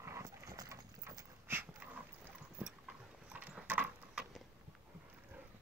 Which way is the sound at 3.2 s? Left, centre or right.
Centre.